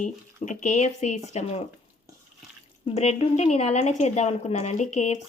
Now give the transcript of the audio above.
ఇంకా KFC ఇష్టము. Bread ఉంటే నేను అలానే చేద్దాం అనుకున్నానండి. KFC.